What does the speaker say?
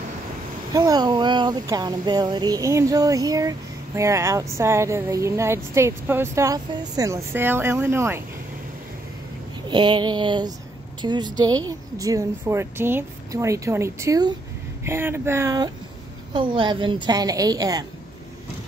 Hello world, Accountability Angel here. We are outside of the United States Post Office in LaSalle, Illinois. It is Tuesday, June 14th, 2022, at about 11:10 a.m.